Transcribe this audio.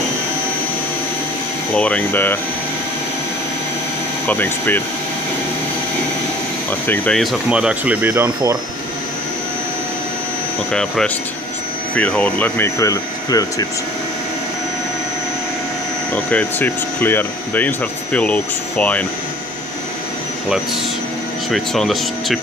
Lowering the cutting speed. I think the insert might actually be done for. Okay, I pressed feed hold. Let me clear chips. Okay, chips clear. The insert still looks fine. Let's switch on the chip.